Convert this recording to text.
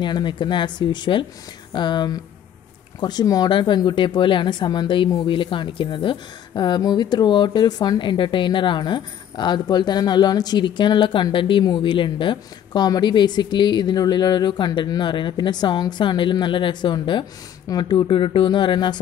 തന്നെയാണ് നിൽക്കുന്നത് as usual. കുറച്ച് മോഡേൺ പെൺകുട്ടിയെ പോലെയാണ് സമന്ത ഈ മൂവിയിൽ കാണിക്കുന്നത്. Movie through out ഒരു ഫൺ എന്റർടൈനറാണ്. അതുപോലെ തന്നെ നല്ലോണം ചിരിക്കാനുള്ള കണ്ടൻറ്റ് ഈ മൂവിയിലുണ്ട്. കോമഡി ബേസിക്കലി ഇതിനുള്ളിലുള്ളൊരു കണ്ടൻറ്റ് എന്ന് പറയുന്നത്. പിന്നെ സോങ്സ് ആണെങ്കിലും നല്ല രസമുണ്ട്. 2 2 2 എന്ന് പറയുന്ന ആ.